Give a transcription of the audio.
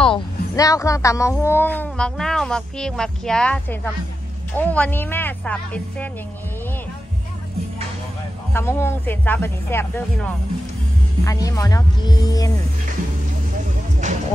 แนวเครื่องตำมะฮุ่ง มักนาว มักพริก มักเขือ เส้นสับ โอ้ วันนี้แม่สับเป็นเส้นอย่างนี้ ตำมะฮุ่งเส้นสับอันนี้แซ่บเด้อพี่น้อง อันนี้หม้อแนวกิน โอ